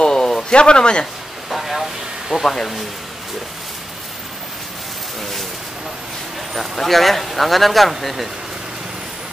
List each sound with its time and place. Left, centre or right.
0.0 s a sound: left
0.5 s speech: left
1.5 s vehicle: centre
2.4 s speech: centre
6.5 s speech: centre